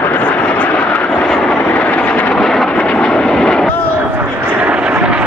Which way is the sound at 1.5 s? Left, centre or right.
Left.